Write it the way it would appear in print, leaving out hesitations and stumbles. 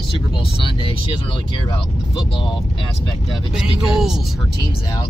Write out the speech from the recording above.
Super Bowl Sunday. She doesn't really care about the football aspect of it just because her team's out.